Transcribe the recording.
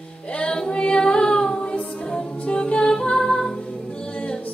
Every hour we spend together lives.